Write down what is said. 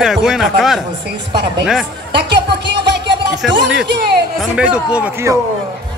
Vergonha na cara. Vocês, parabéns. Né? Daqui a pouquinho vai quebrar Isso é tudo bonito. Tá no meio do povo aqui, ó.